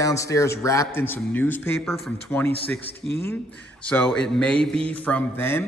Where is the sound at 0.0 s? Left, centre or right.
Centre.